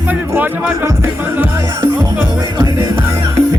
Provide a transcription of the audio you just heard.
ไม่มีผัวจะมาแบบสิ่งมันเลย